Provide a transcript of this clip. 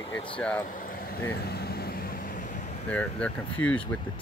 It's they're confused with the